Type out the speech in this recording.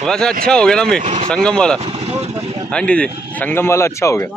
वैसे अच्छा हो गया ना मैं संगम वाला। हाँ जी, संगम वाला अच्छा हो गया।